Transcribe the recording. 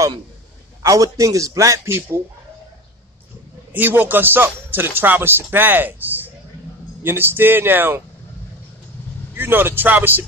Our thing is black people. He woke us up to the tribe of Shabazz. You understand now? You know the tribe of